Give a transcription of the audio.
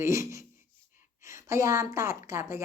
ย พยายามตัดค่ะพยายาม